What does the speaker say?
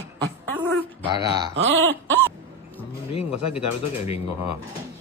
バカ。リンゴさっき食べとけよ、リンゴ。